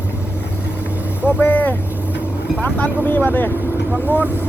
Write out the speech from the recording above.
โกเบ3 ตันก็มีมาเลยฝั่งโน้น